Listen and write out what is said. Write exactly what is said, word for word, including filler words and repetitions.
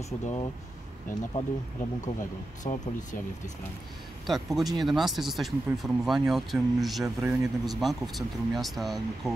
Doszło do napadu rabunkowego. Co policja wie w tej sprawie? Tak, po godzinie jedenastej zostaliśmy poinformowani o tym, że w rejonie jednego z banków w centrum miasta, koło